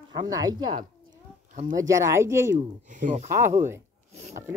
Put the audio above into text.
हम नहीं जाब, हम जराई देऊ, धोखा होए। अपने।